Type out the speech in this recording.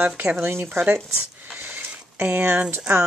Love Cavalini products. And